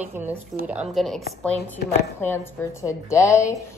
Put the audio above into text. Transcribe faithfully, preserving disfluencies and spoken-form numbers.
Making this food, I'm gonna explain to you my plans for today.